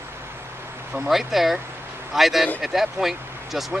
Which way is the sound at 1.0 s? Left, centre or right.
Centre.